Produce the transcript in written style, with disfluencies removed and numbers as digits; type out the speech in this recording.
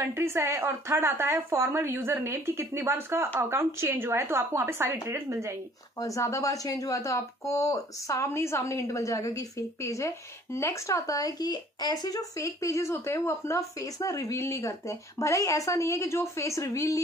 Country से है। और थर्ड आता है farmer user name, कि कितनी बार उसका अकाउंट चेंज हुआ है, तो आपको वहां पे सारी डिटेल्स मिल जाएंगी। और ज्यादा बार चेंज हुआ है तो आपको सामने ही सामने हिंट मिल जाएगा कि फेक पेज है। नेक्स्ट आता है कि ऐसे जो फेक पेजेस होते हैं वो अपना फेस ना रिवील नहीं करते हैं। भले ही ऐसा नहीं है कि जो फेस रिवील नहीं